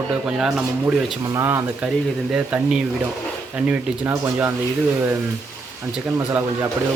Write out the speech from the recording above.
போட்டு கொஞ்ச நேரம் நம்ம மூடி வச்சோம்னா அந்த கறியிலிருந்தே தண்ணி விடும். தண்ணி விட்டுச்சுன்னா கொஞ்சம் அந்த சிக்கன் மசாலா கொஞ்சம் அப்படியே.